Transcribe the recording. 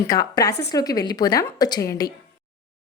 ఇంకా ప్రాసెస్లోకి వెళ్ళిపోదాం, వచ్చేయండి.